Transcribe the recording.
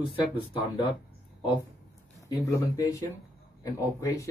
To set the standard of implementation and operation.